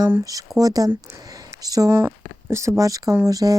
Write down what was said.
Шкода, що собачкам вже.